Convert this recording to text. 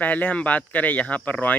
पहले हम बात करें यहाँ पर।